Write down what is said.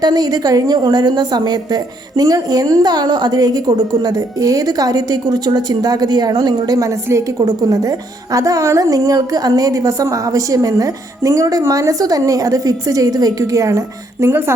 പെട്ടെന്ന് ഇത് കഴിഞ്ഞ് ഉണരുന്ന സമയത്ത് നിങ്ങൾ എന്താണോ അതിലേക്ക് കൊടുക്കുന്നത്, ഏത് കാര്യത്തെക്കുറിച്ചുള്ള ചിന്താഗതിയാണോ നിങ്ങളുടെ മനസ്സിലേക്ക് കൊടുക്കുന്നത്, അതാണ് നിങ്ങൾക്ക് അന്നേ ദിവസം ആവശ്യമെന്ന് നിങ്ങളുടെ മനസ്സ് തന്നെ അത് ഫിക്സ് ചെയ്ത് വയ്ക്കുകയാണ്. നിങ്ങൾ.